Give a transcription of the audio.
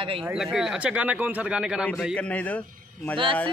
लग गई। अच्छा, गाना कौन सा था? गाने का नाम बताइए। नहीं दोस्त, मजा आया।